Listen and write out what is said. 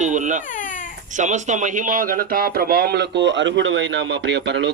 ఉన్న సమస్త మహిమ ఘనత ప్రభావములకు అర్హుడవైన మా ప్రియ పరలోక.